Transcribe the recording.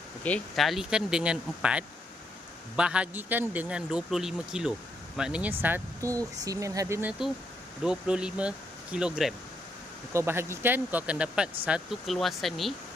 Okey, kalikan dengan 4, bahagikan dengan 25 kilo. Maknanya satu cement hardener tu 25 kilogram. Kau bahagikan, kau akan dapat satu keluasan ni.